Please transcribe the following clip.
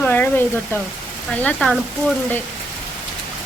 മഴ പെയ്തു കേട്ടോ. നല്ല തണുപ്പുണ്ട്.